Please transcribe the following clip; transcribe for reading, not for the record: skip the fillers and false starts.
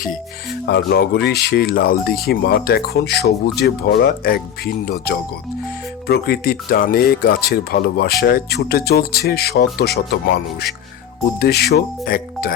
আর নগরীর সেই লালদিঘি মাঠ এখন সবুজে ভরা এক ভিন্ন জগৎ। প্রকৃতির টানে, গাছের ভালোবাসায় ছুটে চলছে শত শত মানুষ। উদ্দেশ্য একটাই।